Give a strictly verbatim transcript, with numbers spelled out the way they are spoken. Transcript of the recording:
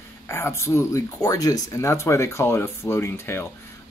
Absolutely gorgeous, and that's why they call it a floating tail.